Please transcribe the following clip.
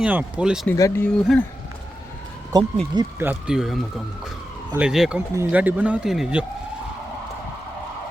અહીંયા પોલીસની ગાડી છે ને, કંપની ગિફ્ટ આપતી હોય અમુક અમુક, એટલે જે કંપની ગાડી બનાવતી ને જો.